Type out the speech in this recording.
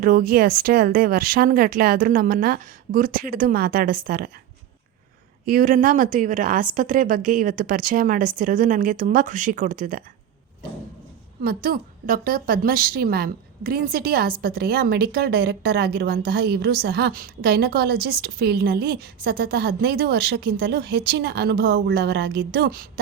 ರೋಗಿ ಅಷ್ಟೇ ಅಲ್ಲದೆ ವರ್ಷಾನುಗಟ್ಟಲೆ ಆದರೂ ನಮ್ಮನ್ನು ಗುರ್ತು ಹಿಡಿದು ಮಾತಾಡಿಸ್ತಾರೆ. ಇವರನ್ನು ಮತ್ತು ಇವರ ಆಸ್ಪತ್ರೆ ಬಗ್ಗೆ ಇವತ್ತು ಪರಿಚಯ ಮಾಡಿಸ್ತಿರೋದು ನನಗೆ ತುಂಬ ಖುಷಿ ಕೊಡ್ತಿದೆ. ಮತ್ತು doctor Padmashri ma'am, green city ಆಸ್ಪತ್ರೆಯ ಮೆಡಿಕಲ್ ಡೈರೆಕ್ಟರ್ ಆಗಿರುವಂತಹ ಇವರು ಸಹ ಗೈನಕಾಲಜಿಸ್ಟ್ ಫೀಲ್ಡ್ನಲ್ಲಿ ಸತತ 15 ವರ್ಷಕ್ಕಿಂತಲೂ ಹೆಚ್ಚಿನ ಅನುಭವವುಳ್ಳವರಾಗಿದ್ದು.